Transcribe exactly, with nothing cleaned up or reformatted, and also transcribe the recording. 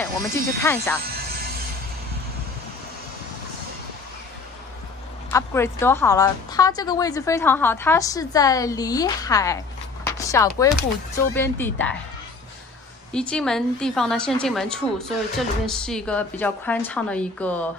我们进去看一下。Upgrade 都好了，它这个位置非常好，它是在里海小硅谷周边地带。一进门地方呢，先进门处，所以这里面是一个比较宽敞的一个。